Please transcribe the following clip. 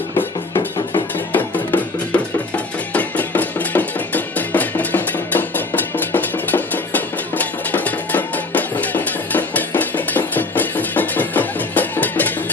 (no speech)